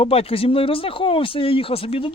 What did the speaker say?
Батько зі мною розраховувався, я їхав собі додому.